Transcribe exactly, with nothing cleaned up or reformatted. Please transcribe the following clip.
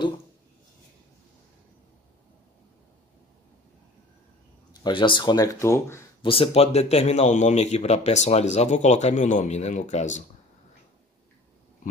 Ó, já se conectou. Você pode determinar um nome aqui para personalizar. Vou colocar meu nome, né, no caso.